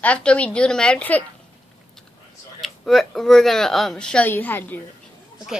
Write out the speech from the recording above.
After we do the magic trick, we're gonna show you how to do it. Okay.